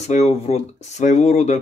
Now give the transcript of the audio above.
Своего рода.